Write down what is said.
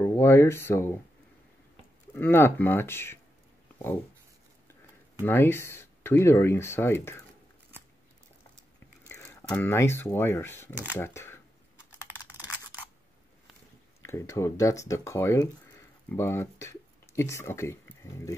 Wires, so not much. Wow, nice tweeter inside and nice wires like that. Okay, so that's the coil, but it's okay. They